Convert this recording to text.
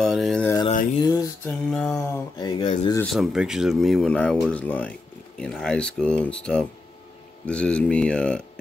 That I used to know. Hey guys, this is some pictures of me when I was like in high school and stuff. This is me.